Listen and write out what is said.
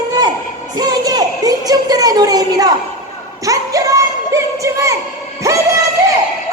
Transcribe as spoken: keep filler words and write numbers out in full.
있는 세계 민중들의 노래입니다. 간결한 민중은 패배하지.